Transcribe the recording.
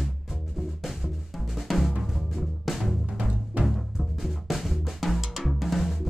(no speech)